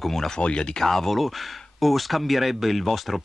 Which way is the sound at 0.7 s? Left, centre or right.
Centre.